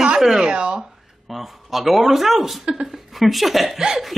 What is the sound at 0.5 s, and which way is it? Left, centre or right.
Speech, right.